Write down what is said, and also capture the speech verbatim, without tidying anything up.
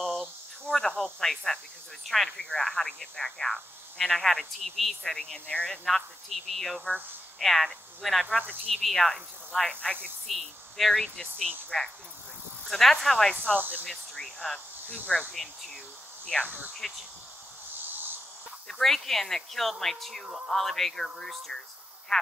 Tore the whole place up because I was trying to figure out how to get back out. And I had a T V setting in there. It knocked the T V over. And when I brought the T V out into the light, I could see very distinct raccoon prints. So that's how I solved the mystery of who broke into the outdoor kitchen. The break-in that killed my two olive egger roosters